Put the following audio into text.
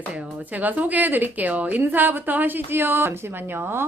제가 소개해 드릴게요. 인사부터 하시지요. 잠시만요.